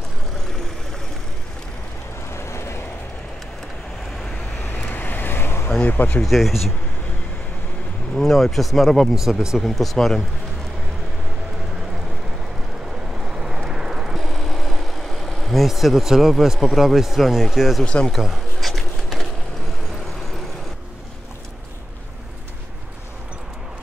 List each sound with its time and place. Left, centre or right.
2.3 s vehicle: left
4.8 s vehicle: left
5.8 s speech: left
6.2 s speech: centre
8.1 s speech: centre
9.1 s speech: centre
9.6 s speech: centre
13.2 s vehicle: centre
14.1 s speech: centre
17.8 s speech: left
18.1 s a sound: centre